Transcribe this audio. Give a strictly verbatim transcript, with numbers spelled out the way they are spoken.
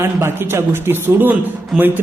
बाकीच्या गोष्टी सोडून मैत्री.